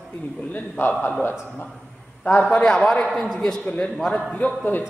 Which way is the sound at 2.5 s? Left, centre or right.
Centre.